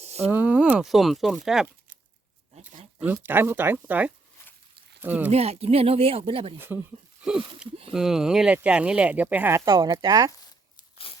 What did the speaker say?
ส้มส้มแซ่บ ตายตาย ตายตายตาย กินเนื้อ กินเนื้อนอร์เวย์ออกไปแล้วบัดนี้ นี่แหละจ้ะ นี่แหละ เดี๋ยวไปหาต่อนะจ๊ะ